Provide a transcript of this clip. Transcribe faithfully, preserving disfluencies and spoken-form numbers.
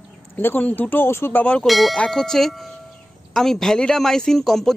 দেখুন, দুটো ওষুধ ব্যবহার করব। এক হচ্ছে আমি ভ্যালিডামাইসিন কম্পোজিশন।